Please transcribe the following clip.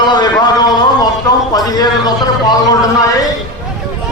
విభాగంలో మొత్తం 15 జతలు పాల్గొంటున్నాయి.